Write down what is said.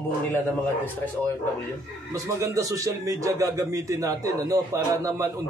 Nila ng mga distress OFW. Mas maganda social media gagamitin natin, ano, para naman.